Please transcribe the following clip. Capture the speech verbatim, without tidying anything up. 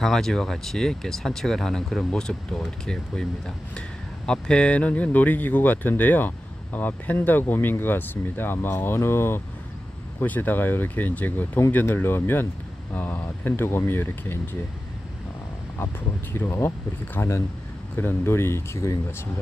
강아지와 같이 이렇게 산책을 하는 그런 모습도 이렇게 보입니다. 앞에는 이건 놀이기구 같은데요. 아마 팬다 곰인 것 같습니다. 아마 어느 곳에다가 이렇게 이제 그 동전을 넣으면 어, 팬더 곰이 이렇게 이제 어, 앞으로 뒤로 이렇게 가는 그런 놀이기구인 것 같습니다.